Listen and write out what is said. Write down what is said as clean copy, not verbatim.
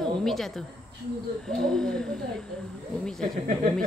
오미자도. 오미자 정말 오미자.